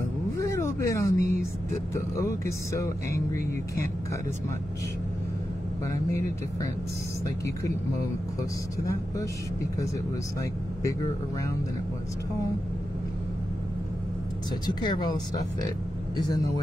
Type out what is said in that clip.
A little bit on these. The oak is so angry you can't cut as much. But I made a difference. Like, you couldn't mow close to that bush because it was like bigger around than it was tall. So I took care of all the stuff that is in the way.